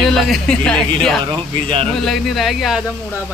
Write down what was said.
गीले गीले हो रहा हूँ, फिर जा रहा हूँ। मुझे लग नहीं रहा है कि आज हम उड़ा।